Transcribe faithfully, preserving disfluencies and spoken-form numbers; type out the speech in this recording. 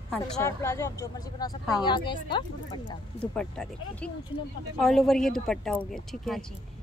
अच्छा। सलवार प्लाजो आप जो मर्जी बना सकते हो। हाँ। ये आ गया इसका दुपट्टा। दुपट्टा देखिए, ऑल ओवर ये दुपट्टा हो गया, ठीक है। हाँ जी।